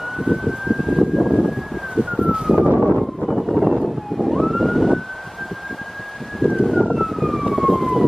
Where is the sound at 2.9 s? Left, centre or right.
Centre.